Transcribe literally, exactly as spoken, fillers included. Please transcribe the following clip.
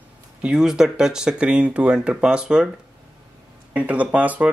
Use the touch screen to enter password. Enter the password.